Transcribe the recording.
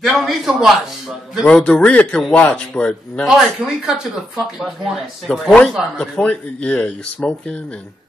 They don't need to watch. Well, Doria can watch, but not. All right, can we cut to the fucking point? The point. Yeah, you're smoking and.